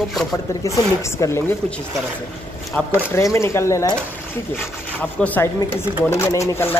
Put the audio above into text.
Proper तरीके से mix कर लेंगे कुछ इस तरह से। आपको ट्रे में निकाल लेना है, ठीक है। आपको साइड में किसी गोनी में नहीं निकालना।